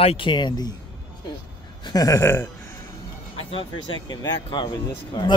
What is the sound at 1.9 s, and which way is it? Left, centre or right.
Speech, left.